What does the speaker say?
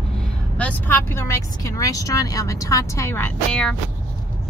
Most popular Mexican restaurant, El Metate, right there.